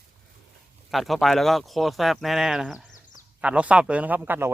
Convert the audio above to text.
กัดเข้าไปแล้วก็โคตรแซ่บแน่ๆนะฮะ กัดแล้วสับเลยนะครับกัดเรา